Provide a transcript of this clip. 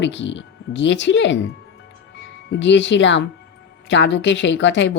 কি গিয়েছিলেন? গিয়েছিলাম, চাঁদুকে সেই কথাই।